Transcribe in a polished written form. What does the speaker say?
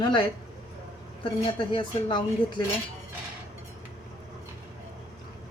आहेत, तर मी आता हे असं लावून घेतलेलं आहे.